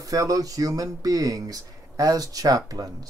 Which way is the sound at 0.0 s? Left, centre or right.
Right.